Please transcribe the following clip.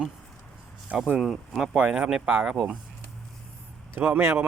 เอาผึ้งมาปล่อยนะครับในป่าครับผม เฉพาะแม่ประมาณ